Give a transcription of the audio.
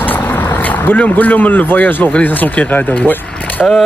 قول لهم ال voyage، l'organisation كي غادا. Oui.